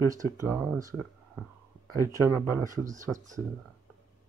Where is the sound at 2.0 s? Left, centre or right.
Centre.